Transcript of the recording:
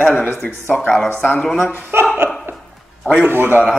Elneveztük Szakállas Szándrónak. A jobb oldalra.